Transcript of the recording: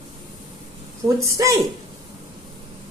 Food style.